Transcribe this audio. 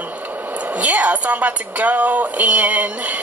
Yeah, so I'm about to go and